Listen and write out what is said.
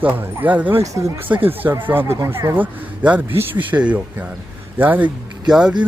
Daha iyi. Yani demek istediğim, kısa keseceğim şu anda konuşmamı. Yani hiçbir şey yok yani. Yani geldiğiniz